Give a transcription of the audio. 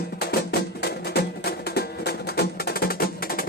(no speech)